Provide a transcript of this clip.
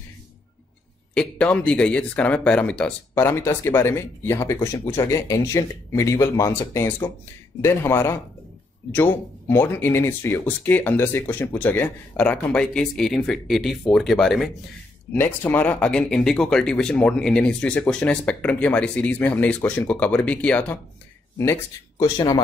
एक टर्म दी गई है जिसका नाम है पैरामितास। पैरामितास के बारे में यहाँ पे क्वेश्चन पूछा गया, एंशिएंट मिडीवल मान सकते हैं इसको। Then हमारा जो modern Indian history है उसके अंदर से क्वेश्चन पूछा गया राखमबाई केस 1884 के बारे में। नेक्स्ट हमारा again indigo cultivation modern Indian history से क्वेश्चन है। स्पेक्ट्रम की हमारी सीरीज में हमने इस क्वेश्चन को कवर भी किया था। नेक्स्ट क्वेश्चन हमारा।